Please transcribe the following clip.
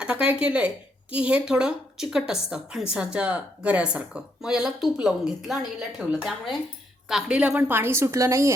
आता काय केलं आहे की हे थोडं चिकट असतं फणसाच्या गऱ्यासारखं, मग याला तूप लावून घेतलं आणि याला ठेवलं, त्यामुळे काकडीला पण पाणी सुटलं नाही आहे.